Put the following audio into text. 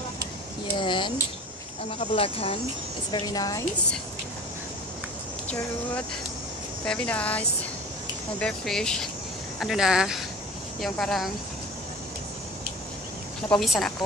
Yan. Ang mga kabulakan is very nice. Charot. Very nice. And very fresh. Ano na, yung parang napawisan ako.